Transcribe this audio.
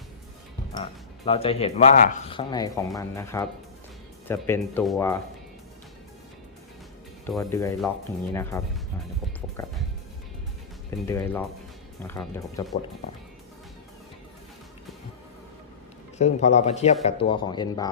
เราจะเห็นว่าข้างในของมันนะครับ จะเป็นตัวเดือยล็อกอย่างนี้นะครับเดี๋ยวผมโฟกัส เป็นเดือยล็อกนะครับ เดี๋ยวผมจะปลดออกมา ซึ่งพอเรามาเทียบกับตัวของ N bar